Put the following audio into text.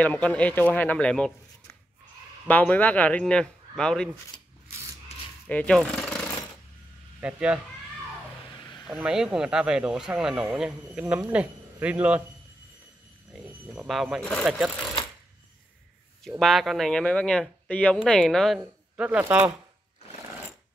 Là một con Echo 2501. Bao mấy bác là rin nha, bao rin. Echo. Đẹp chưa? Con máy của người ta về đổ xăng là nổ nha, những cái nấm này rin luôn. Đấy, nhưng mà bao máy rất là chất. 1,3 triệu con này nha mấy bác nha. Ti ống này nó rất là to.